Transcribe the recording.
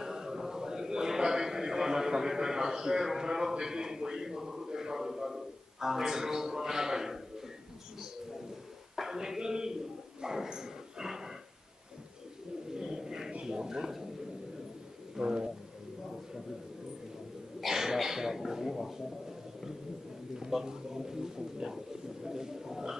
Un breloc de timp cu inimă făcut de fabrica lui. Am înțeles. Pentru promenada. Mulțumesc.